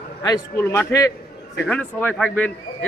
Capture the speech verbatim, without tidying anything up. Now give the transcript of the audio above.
High school মাঠে, সেখানে সবাই থাকবেন।